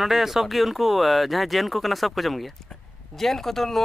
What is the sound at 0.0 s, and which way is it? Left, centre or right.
Speech, centre.